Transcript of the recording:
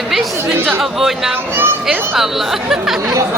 500. Abonem. El salla.